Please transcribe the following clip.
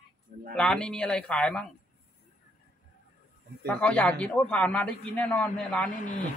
ร้านนี้มีอะไรขายมั่ง ถ้าเขาอยากกินโอ้ยผ่านมาได้กินแน่นอนเนี่ยร้านนี้มี